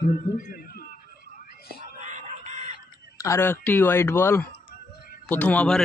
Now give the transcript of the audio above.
আরও একটি white ball প্রথম ওভারে।